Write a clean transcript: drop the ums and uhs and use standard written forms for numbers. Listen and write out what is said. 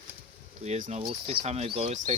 Tu jest znowu z tych samych gałązek.